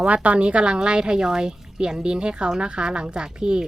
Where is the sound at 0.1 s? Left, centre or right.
Right.